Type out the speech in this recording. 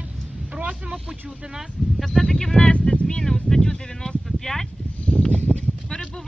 Просимо почути нас та все-таки внести зміни у статтю 95. Перебування.